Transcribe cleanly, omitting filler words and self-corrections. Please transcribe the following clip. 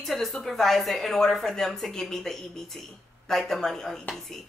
To the supervisor in order for them to give me the EBT, like the money on EBT.